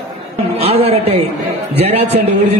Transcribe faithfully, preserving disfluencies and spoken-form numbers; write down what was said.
Aadhaar அட்டை xerox and original.